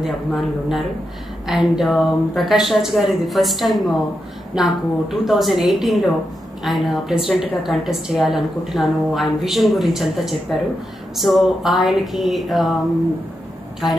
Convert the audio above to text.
అభిమానులు ఉన్నారు. అండ్ ప్రకాష్ రాజ్ గారు ఇది ఫస్ట్ టైం నాకు 2018లో ఆయన ప్రెసిడెంట్గా కంటెస్ట్ చేయాలనుకుంటున్నాను, ఆయన విజన్ గురించి అంతా చెప్పారు. సో ఆయనకి ఆయన